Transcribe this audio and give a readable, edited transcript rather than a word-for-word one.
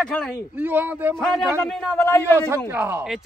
کھڑا ہیں۔ ایہو آندے میں ساریاں زمیناں ولائی ایہو سچا ہا۔